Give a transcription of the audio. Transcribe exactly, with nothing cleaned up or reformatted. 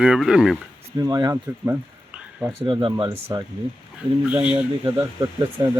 Tanıyabilir miyim? İsmim Ayhan Türkmen. Bahçelievler Mahallesi sakiniyim. Elimizden geldiği kadar dört beş seneden